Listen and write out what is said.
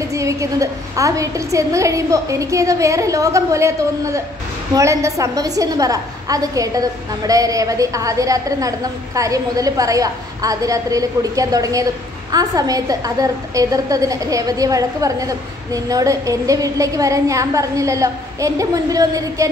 ജീവിക്കുന്നത്. ആ വീട്ടിൽ ചെന്ന് കഴിയുമ്പോൾ എനിക്കേതോ വേറെ ലോകം പോലെയാണ് തോന്നുന്നത്. മോളെന്താ സംഭവിച്ചെന്ന് പറ. അത് കേട്ടതും നമ്മുടെ രേവതി ആദ്യ രാത്രി നടന്ന കാര്യം മുതൽ പറയുക. ആദ്യ രാത്രിയിൽ കുടിക്കാൻ തുടങ്ങിയതും ആ സമയത്ത് അത് എതിർത്തതിന് രേവതിയെ വഴക്ക് പറഞ്ഞതും, നിന്നോട് എന്റെ വീട്ടിലേക്ക് വരാൻ ഞാൻ പറഞ്ഞില്ലല്ലോ, എന്റെ മുൻപിൽ വന്നിരിക്കാൻ.